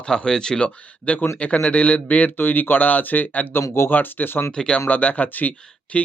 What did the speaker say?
হয়েছিল। দেখুন, এখানে রেলের বেড তৈরি করা আছে, একদম গোঘাট স্টেশন থেকে আমরা দেখাচ্ছি। ঠিক।